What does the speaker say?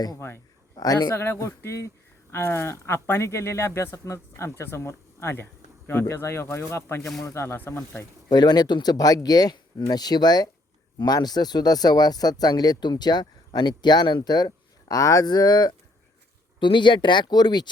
उभा आहे. या सगळ्या गोष्टी आप्पांनी केलेल्या अभ्यासातूनच आमच्या समोर आल्या किंवा त्याचा योगायोग आप्पांच्यामुळेच आला असं म्हणता येईल. पैलवान, हे तुमचं भाग्य आहे, नशीब आहे, माणसंसुद्धा सहवासात चांगली आहेत तुमच्या. आणि त्यानंतर आज तुम्ही ज्या ट्रॅकवर विचार.